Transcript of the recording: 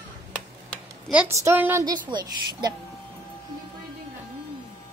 Let's turn on the switch.